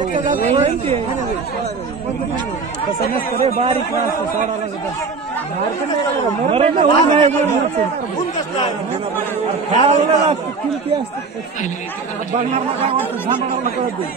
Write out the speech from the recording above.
तसं नसतं रे, बारीक असतं, सोडावं लागत. मरण नाही, खायला किमती असतात. बघणार काय वाटतं, सांभाळायला कळत नाही.